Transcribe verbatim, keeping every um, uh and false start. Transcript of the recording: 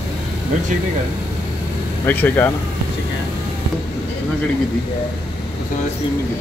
Milk shake नहीं खाया? Milk shake है ना? ठीक है। तुसें केह्ड़ी कीती? तुसें आइसक्रीम नहीं।